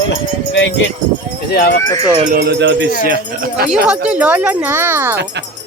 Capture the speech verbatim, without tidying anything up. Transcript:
Nainggit. Kasi hawak ko to, lolo daw din siya. Oh, you hold your lolo now.